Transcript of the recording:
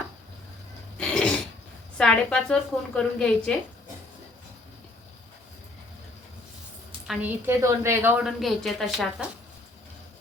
5.5वर खून करून घ्यायचे आणि इथे दोन रेघा ओढून घ्यायचे तशा आता.